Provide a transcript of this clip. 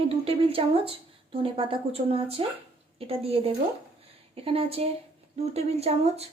2 table চামচ ধনে পাতা কুচোনো আছে, এটা দিয়ে দেব। এখানে আছে 2 টেবিল চামচ।